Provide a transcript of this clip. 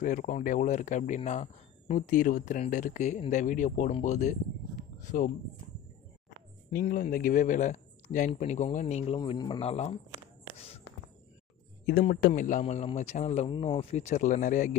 Count எவ்வளோ இருக்குது அப்படின்னா 122 இருக்குது இந்த வீடியோ போடும்போது. ஸோ நீங்களும் இந்த கிவ்அவேல ஜாயின் பண்ணிக்கோங்க, நீங்களும் வின் பண்ணலாம். இது மட்டும் இல்லாமல் நம்ம சேனலில் இன்னும் ஃப்யூச்சரில் நிறையா.